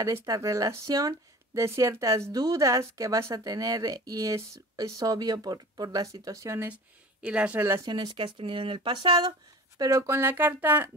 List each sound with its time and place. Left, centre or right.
0.0 s speech: right
6.7 s speech: centre
7.8 s speech: right
9.8 s speech: right